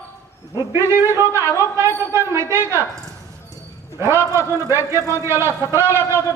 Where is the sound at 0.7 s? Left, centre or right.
Right.